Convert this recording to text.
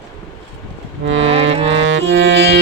তারা।